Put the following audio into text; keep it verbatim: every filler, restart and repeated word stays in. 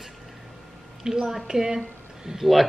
Dlake. Dlake.